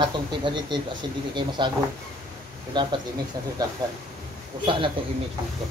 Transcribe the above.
Atong feed additive asin dili kay masagol. So dapat i-mix na to daghan. Usa na to i-mix dito.